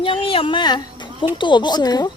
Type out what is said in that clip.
안녕히 엄마. 봉투 없어요?